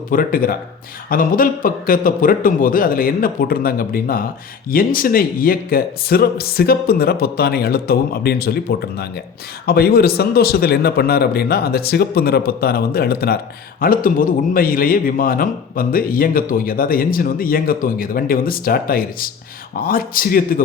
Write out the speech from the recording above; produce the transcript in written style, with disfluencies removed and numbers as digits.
புரட்டுகிறார். அந்த முதல் பக்கத்தை புரட்டும் போது அதில் என்ன போட்டிருந்தாங்க அப்படின்னா, என்ஜினை இயக்க சிகப்பு நிற பொத்தானை அழுத்தவும் அப்படின்னு சொல்லி போட்டிருந்தாங்க. அப்போ இவர் சந்தோஷத்தில் என்ன பண்ணார் அப்படின்னா, அந்த சிகப்பு நிற பொத்தானை வந்து அழுத்தினார். அழுத்தும் போது உண்மையிலேயே விமானம் வந்து இயங்க துவங்கியது. அதாவது என்ஜின் வந்து இயங்க துவங்கியது. வண்டி வந்து ஸ்டார்ட் ஆயிருச்சு. ஆச்சரியத்துக்கு.